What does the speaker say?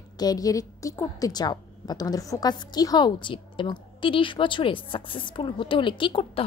ক্যারিয়ারে কী করতে চাও বা তোমাদের ফোকাস কী হওয়া উচিত এবং 30 বছরে সাকসেসফুল হতে হলে কী করতে।